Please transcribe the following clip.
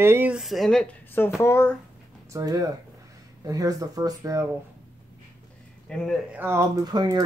Days in it so far. So yeah, and here's the first battle. And I'll be putting your